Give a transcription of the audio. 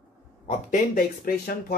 Obtain the expression for